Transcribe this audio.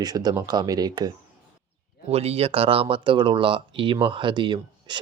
പരിശുദ്ധ മഖാമിലേക്ക്. വലിയ കറാമത്തുകളുള്ള ഈ മഹദിയും.